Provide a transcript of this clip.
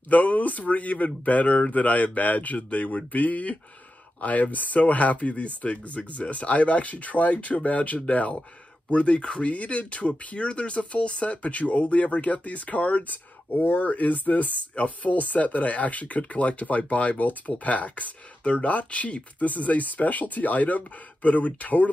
Those were even better than I imagined they would be. I am so happy these things exist. I am actually trying to imagine now, were they created to appear there's a full set, but you only ever get these cards? Or is this a full set that I actually could collect if I buy multiple packs? They're not cheap. This is a specialty item, but it would totally